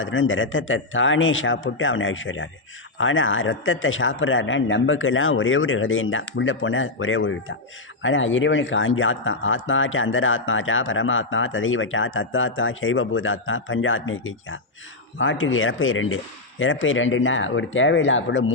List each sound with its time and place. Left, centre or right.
0.0 s a man's voice: left